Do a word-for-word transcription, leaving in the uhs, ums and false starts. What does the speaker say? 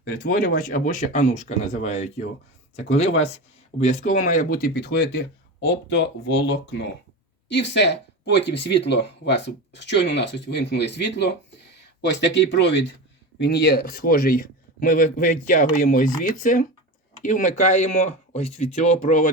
Перетворювач, або ще анушка називають його. Це коли у вас обов'язково має бути підходити оптоволокно. І все. Потім світло у вас, щойно у нас ось вимкнули світло. Ось такий провід, він є схожий. Ми витягуємо звідси і вмикаємо ось від цього проводу.